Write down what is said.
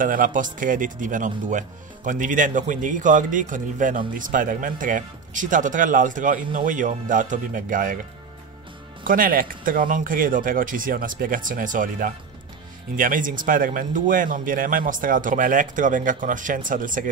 Nella post-credit di Venom 2, condividendo quindi i ricordi con il Venom di Spider-Man 3, citato tra l'altro in No Way Home da Tobey Maguire. Con Electro non credo però ci sia una spiegazione solida. In The Amazing Spider-Man 2 non viene mai mostrato come Electro venga a conoscenza del segreto.